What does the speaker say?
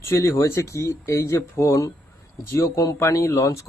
Actually হয়েছে কি, এই যে phone Jio company launch.